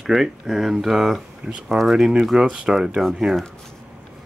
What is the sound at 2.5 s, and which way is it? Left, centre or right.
Speech, centre.